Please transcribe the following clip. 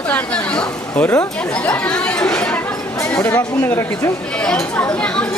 हो र? Photo rod पुग्ने गरेर खिच्छु।